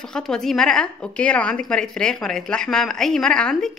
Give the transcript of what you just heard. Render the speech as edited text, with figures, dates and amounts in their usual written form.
في الخطوة دي مرقه، okay، لو عندك مرقه فراخ، مرقه لحمه، اي مرقه عندك.